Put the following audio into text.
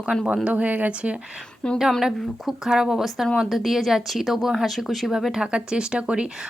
দোকান বন্ধ হয়ে গেছে। তো আমরা খুব খারাপ অবস্থার মধ্য দিয়ে যাচ্ছি, তবুও হাসি খুশিভাবে থাকার চেষ্টা করি।